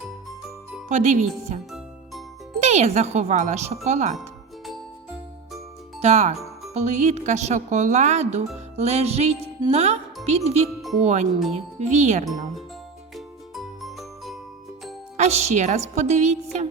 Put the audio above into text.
Подивіться, де я заховала шоколад? Так, плитка шоколаду лежить на підвіконні, вірно. А ще раз подивіться.